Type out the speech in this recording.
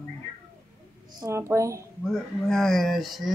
Ah, pues. Voy a agradecer.